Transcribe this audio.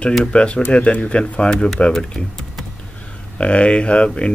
Enter your password here, then you can find your private key. I have in.